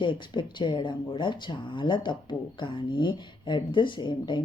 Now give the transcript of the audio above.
Expect చేయడం కూడా చాలా తప్పు. కానీ at the same time.